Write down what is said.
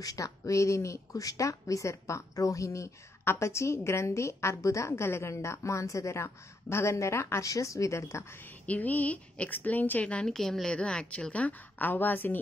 కుష్ట, వేదిని, కుష్ట, విసర్ప, రోహిణి, అపచి, గ్రంథి, అర్బుద, గలగండ, మాంసధర, భగంధర, అర్షస్, విదర్ధ. ఇవి ఎక్స్ప్లెయిన్ చేయడానికి ఏం లేదు యాక్చువల్గా. అవవాసిని.